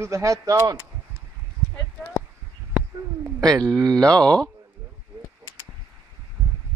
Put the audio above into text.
The head down. Hello.